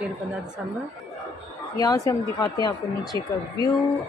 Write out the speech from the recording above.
15 दिसंबर। यहाँ से हम दिखाते हैं आपको नीचे का व्यू।